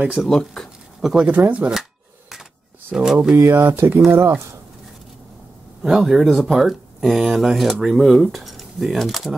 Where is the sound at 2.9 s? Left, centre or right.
Centre.